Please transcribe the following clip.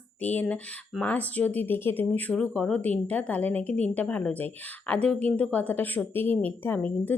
দিয়ে না, মাছ যদি দেখে তুমি শুরু করো দিনটা, তাহলে নাকি দিনটা ভালো যায়। আদৌ কিন্তু কথাটা সত্যি কি মিথ্যে আমি কিন্তু।